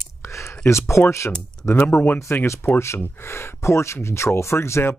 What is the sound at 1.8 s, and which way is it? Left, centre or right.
Speech, left.